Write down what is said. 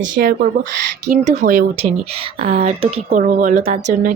Share করব, কিন্তু হয়ে ওঠেনি। আর তো কী করবো বলো, তার জন্য।